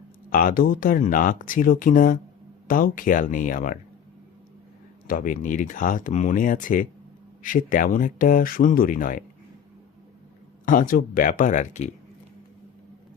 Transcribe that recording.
আদৌ তার নাক ছিল কিনা তাও খেয়াল নেই আমার। তবে নির্ঘাত মনে আছে সে তেমন একটা সুন্দরী নয়। আজব ব্যাপার আর কি।